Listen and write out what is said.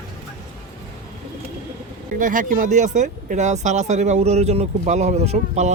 একটা খাকি মাদি আছে, এটা সারাসারি বা উড়ার জন্য খুব ভালো হবে দর্শক, পালা।